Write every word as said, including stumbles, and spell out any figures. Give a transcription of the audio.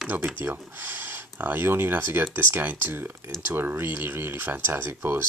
No big deal. Uh, you don't even have to get this guy into, into a really, really fantastic pose.